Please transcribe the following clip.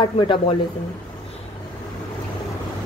Metabolism.